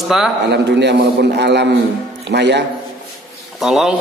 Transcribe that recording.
Alam dunia maupun alam maya. Tolong.